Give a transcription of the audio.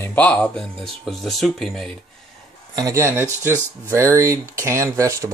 Named Bob, and this was the soup he made. And again, it's just varied canned vegetables.